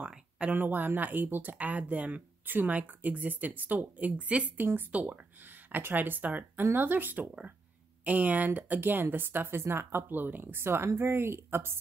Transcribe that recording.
I don't know why I'm not able to add them to my existing store. I try to start another store, and again, the stuff is not uploading. So I'm very